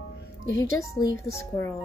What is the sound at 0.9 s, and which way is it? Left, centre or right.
Speech, centre.